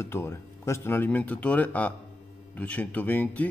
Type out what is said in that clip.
Questo è un alimentatore a 220.